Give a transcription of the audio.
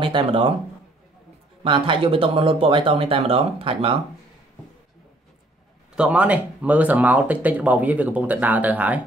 នេះតែម្ដង។ បាទ touch យកប៊ូតុង download ពណ៌បៃតងនេះតែម្ដង touch មក។ បន្ទាប់មកនេះមើលស្រមោលតិចតិចរបស់វា វាកំពុងតែដើរទៅហើយ។